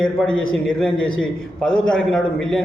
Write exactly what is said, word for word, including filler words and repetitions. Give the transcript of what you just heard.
ఏర్పాటు చేసి నిర్ణయం చేసి పదో తారీఖు నాడు మిలియన్.